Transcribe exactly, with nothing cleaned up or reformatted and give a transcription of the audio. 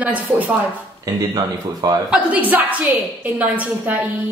nineteen forty-five. Ended nineteen forty-five. I got the exact year! In nineteen thirty.